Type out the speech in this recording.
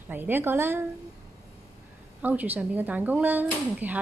例如呢一個啦，勾住上面嘅彈弓啦，其下。